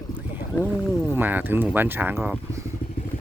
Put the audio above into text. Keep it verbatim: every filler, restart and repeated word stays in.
โอ้มาถึงหมู่บ้านช้างก็